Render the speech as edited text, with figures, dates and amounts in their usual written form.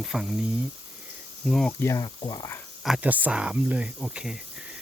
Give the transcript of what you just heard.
ฝั่งนี้ งอกยากกว่า อาจจะ3เลย โอเค